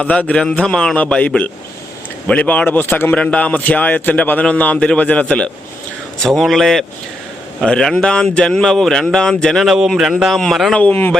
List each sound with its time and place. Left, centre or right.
0.0 s a man's voice: centre
2.6 s a man's voice: left
3.2 s a man's voice: centre
6.1 s speech: centre
9.6 s speech: centre